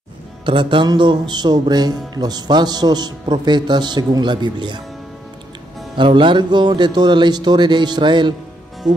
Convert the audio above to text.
Tratando sobre los falsos profetas según la Biblia. A lo largo de toda la historia de Israel, hubo